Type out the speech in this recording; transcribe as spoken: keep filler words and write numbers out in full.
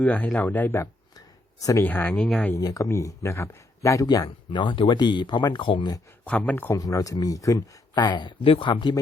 อให้เราได้แบบ เสน่หาง่ายๆ อย่างเงี้ยก็มีนะครับ ได้ทุกอย่างเนาะถือว่าดีเพราะมั่นคงไงความมั่นคงของเราจะมีขึ้น แต่ด้วยความที่ไม่